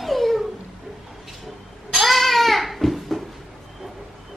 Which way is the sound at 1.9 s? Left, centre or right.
Centre.